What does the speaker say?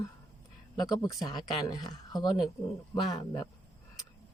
แล้วก็ปรึกษากันนะคะเขาก็นึกว่าแบบ